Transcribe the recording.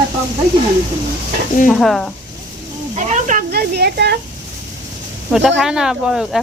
টক দই কিনে নিতে। হ্যাঁ। টক দই দিয়ে তো। ওটা খায় না।